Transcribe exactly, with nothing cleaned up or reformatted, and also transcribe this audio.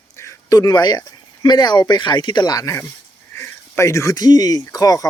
ตุนไว้อะไม่ได้เอาไปขายที่ตลาดนะครับ ไปดูที่ข้อเขา